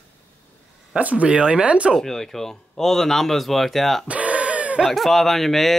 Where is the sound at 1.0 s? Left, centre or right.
Right.